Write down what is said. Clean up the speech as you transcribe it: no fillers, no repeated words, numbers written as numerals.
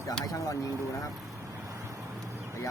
เดี๋ยวให้ช่างรอนยิงดูนะครับ